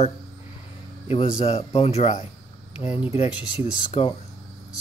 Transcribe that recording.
It was bone dry, and you could actually see the scar.